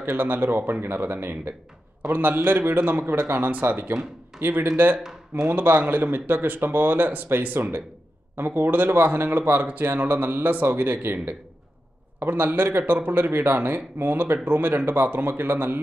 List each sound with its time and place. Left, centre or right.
0.0 s speech: right